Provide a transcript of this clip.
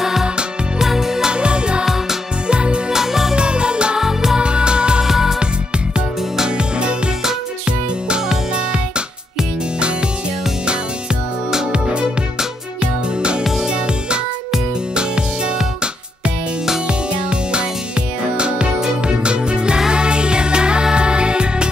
啦啦啦啦啦啦啦啦啦啦。风儿刚刚吹过来，云儿就要走，有人想拉你的手，对你要挽留。来呀来。